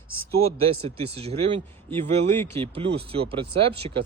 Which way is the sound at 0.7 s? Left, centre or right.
Right.